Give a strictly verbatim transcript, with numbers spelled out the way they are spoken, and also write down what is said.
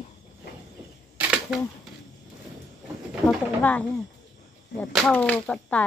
Có cái vai nha. Giờ thâu có tài.